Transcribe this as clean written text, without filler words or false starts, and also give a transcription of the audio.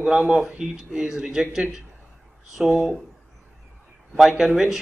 Of heat is rejected. So by convention